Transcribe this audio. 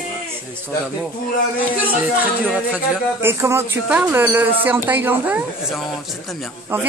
C'est une histoire d'amour. C'est très dur à traduire. Et comment tu parles? C'est en thaïlandais? C'est en vietnamien. En